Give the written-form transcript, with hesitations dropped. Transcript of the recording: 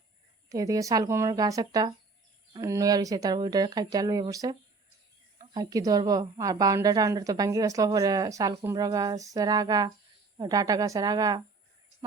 তো এদিকে শাল কুমড়োর গাছ একটা নয়া রয়েছে, তার ওইটা খাইটা লইয়ে পড়ছে। আর কি ধরবো, আর বাউন্ডারি টাউন্ডারি তো ভাঙ্গি গেছিল পরে শাল কুমড়া গাছের আগা, ডাটা গাছের আগা।